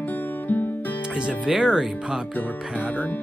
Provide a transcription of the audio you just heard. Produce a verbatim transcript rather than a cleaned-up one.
Is a very popular pattern.